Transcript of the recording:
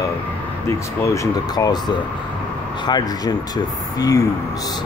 The explosion to cause the hydrogen to fuse.